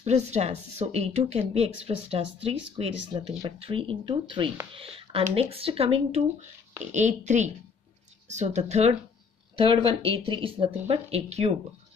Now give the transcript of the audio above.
Expressed as, so A2 can be expressed as 3 square is nothing but 3 into 3. And next coming to A3, so the third one A3 is nothing but A cube.